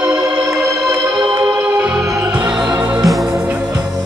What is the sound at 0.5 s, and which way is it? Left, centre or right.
Music, centre.